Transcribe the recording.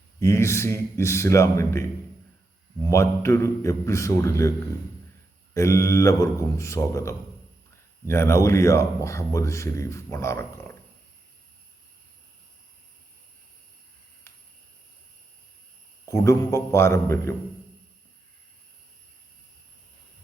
Easy ഇസ്ലാമിന്റെ മറ്റൊരു എപ്പിസോഡിലേക്ക് എല്ലാവർക്കും സ്വാഗതം. ഞാൻ ഔലിയ മുഹമ്മദ് ഷെരീഫ് മണ്ണാർക്കാട്. കുടുംബ പാരമ്പര്യം.